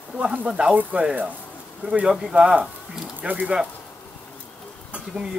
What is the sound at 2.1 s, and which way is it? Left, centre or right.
Speech, centre.